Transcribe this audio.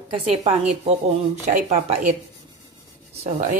Kasi pangit po kung siya ay papait. So, ayan.